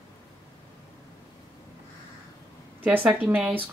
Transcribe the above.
जैसा कि मैं इसको